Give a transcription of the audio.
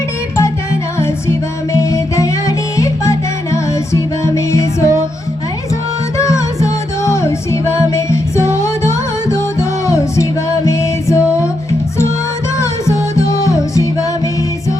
പതന ശിവമേ ദയടി പതന ശിവമേ so I so though so though ശിവമേ so though though though ശിവമേ so so though so though ശിവമേ so.